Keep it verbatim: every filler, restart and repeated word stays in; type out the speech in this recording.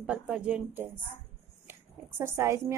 Simple present tense. Exercise में।